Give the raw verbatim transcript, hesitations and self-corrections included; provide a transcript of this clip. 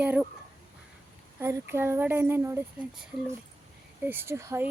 ಯಾರು ಅದ್ರ ಕೆಳಗಡೆನೆ ನೋಡಿ ಫ್ರೆಂಡ್ಸ್, ಅಲ್ಲಿ ನೋಡಿ ಎಷ್ಟು ಹೈ.